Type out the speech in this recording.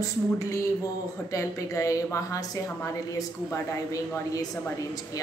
Smoothly वो hotel पे गए, वहाँ से हमारे लिए स्कूबा डाइविंग और ये सब अरेंज किया।